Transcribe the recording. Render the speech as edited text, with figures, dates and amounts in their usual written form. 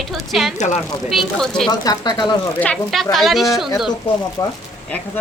হচ্ছে pink colour হবে। Pink হচ্ছে। টোটাল চারটা কালার হবে এবং চারটা কালারই সুন্দর। এত কম আপা। 1000।